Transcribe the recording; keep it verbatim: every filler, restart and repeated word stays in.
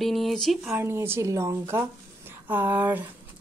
নিয়েছি, আর নিয়েছি লঙ্কা আর।